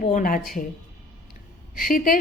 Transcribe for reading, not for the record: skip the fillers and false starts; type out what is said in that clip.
বোন আছে। শীতের।